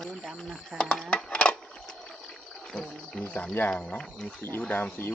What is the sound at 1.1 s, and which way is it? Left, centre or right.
Wood, left.